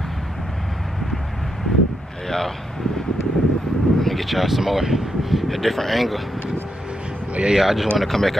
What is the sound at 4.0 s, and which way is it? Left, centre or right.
Speech, centre.